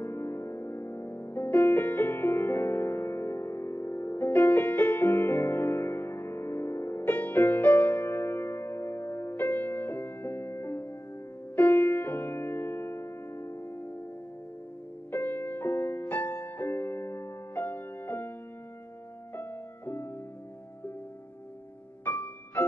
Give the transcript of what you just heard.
(no speech)